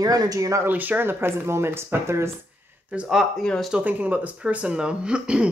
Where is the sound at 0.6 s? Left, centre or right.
Right.